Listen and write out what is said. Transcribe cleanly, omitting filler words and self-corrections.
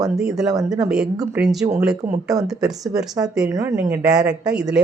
வந்து இதில் வந்து நம்ம எக்கு பிரிஞ்சு உங்களுக்கு முட்டை வந்து பெருசு பெருசாக தெரியணும், நீங்கள் டைரெக்டாக இதிலே.